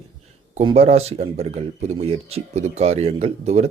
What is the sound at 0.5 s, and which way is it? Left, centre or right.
Speech, right.